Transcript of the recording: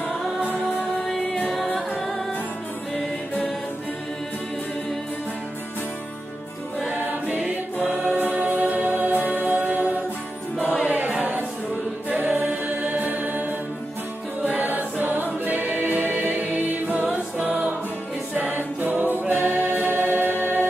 Mig er alt nu blevet nyt. Du er mit brød, når jeg er sulten. Du er som læ imod storm, i sand og.